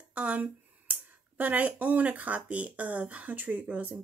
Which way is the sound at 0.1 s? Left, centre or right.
Right.